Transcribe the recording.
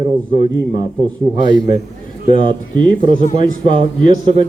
Jerozolima. Posłuchajmy Beatki. Proszę Państwa, jeszcze będzie.